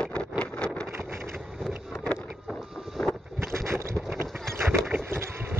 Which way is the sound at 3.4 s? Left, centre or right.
Right.